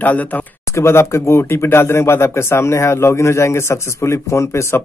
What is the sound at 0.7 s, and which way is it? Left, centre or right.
Speech, left.